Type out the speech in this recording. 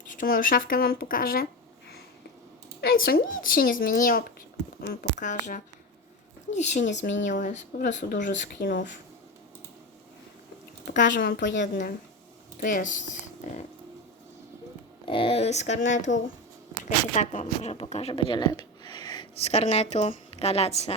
Jeszcze moją szafkę wam pokażę. No i co, nic się nie zmieniło. Wam pokażę. Nic się nie zmieniło, jest po prostu dużo skinów. Pokażę wam po jednym. Tu jest z karnetu. Czekajcie, tak wam może pokażę, będzie lepiej. Z karnetu Galaca.